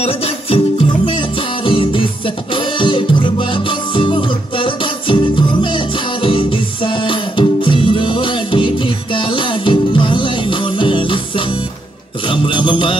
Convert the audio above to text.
दक्षिण घुमे चारै दिशा, ए पूर्व पश्चिम उत्तर दक्षिण घुमे चारै दिशा, तिम्रो अघि टिका लाग्यो मलाई मोनालिसा। राम राम।